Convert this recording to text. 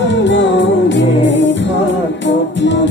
Nang de kha.